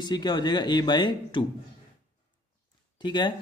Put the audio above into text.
क्या हो जाएगा a/2, ठीक है।